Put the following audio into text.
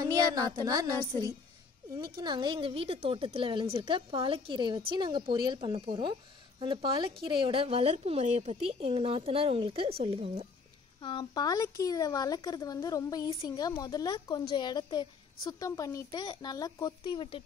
அந்நியார் நாத்தனார் நர்சரி. இன்றைக்கி நாங்கள் எங்கள் வீட்டு தோட்டத்தில் விளைஞ்சிருக்க பாலக்கீரையை வச்சு நாங்கள் பொரியல் பண்ண போகிறோம். அந்த பாலக்கீரையோட வளர்ப்பு முறையை பற்றி எங்கள் நாத்தனார் உங்களுக்கு சொல்லுவாங்க. பாலக்கீரை வளர்க்குறது வந்து ரொம்ப ஈஸிங்க. முதல்ல கொஞ்சம் இடத்த சுத்தம் பண்ணிவிட்டு நல்லா கொத்தி விட்டுட்டு.